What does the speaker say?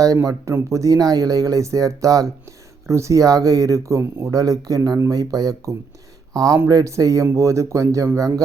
மற்றும் புதினா இலைகளை சேர்த்தால் ருசியாக இருக்கும், உடலுக்கு நன்மை பயக்கும். ஆம்லேட் செய்யும் போது கொஞ்சம் வெங்காயம்.